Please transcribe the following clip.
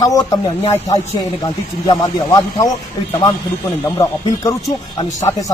ઉઠાવો, તમને અન્યાય થાય છે એને ગાંધી ચિંધ્યા માર્ગે અવાજ ઉઠાવો એવી તમામ ખેડૂતોને નમ્ર અપીલ કરું છું. અને સાથે સાથે.